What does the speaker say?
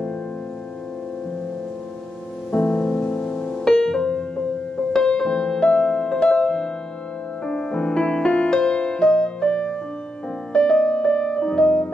(no speech)